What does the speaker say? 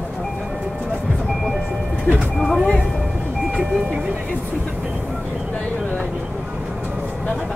なんかめっちゃそのポーズしてる。あれ、めっちゃ空気読めないやつになってる。大丈夫大丈夫。なんか。